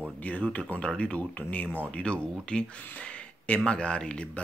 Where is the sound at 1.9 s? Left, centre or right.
Left.